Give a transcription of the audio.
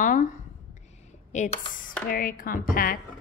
It's very compact.